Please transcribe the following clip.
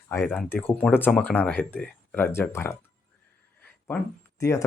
आहेत आणि ते खूप मोठं चमकणार आहेत ते राज्यभरात. पण ती आता.